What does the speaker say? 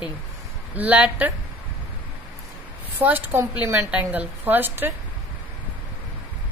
Let first complement angle, first.